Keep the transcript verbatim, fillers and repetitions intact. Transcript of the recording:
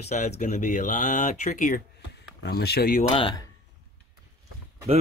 Side's gonna be a lot trickier. I'm gonna show you why. Boom.